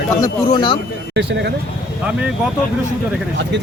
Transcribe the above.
আপনার পুরো নাম? এসেছেন এখানে? আমি গত বৃহস্পতিবার এখানে। আজকে।